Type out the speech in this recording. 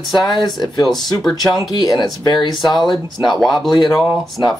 Size. It feels super chunky and it's very solid. It's not wobbly at all. It's not